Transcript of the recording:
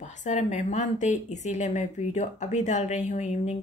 बहुत सारे मेहमान थे, इसीलिए मैं वीडियो अभी डाल रही हूँ इवनिंग।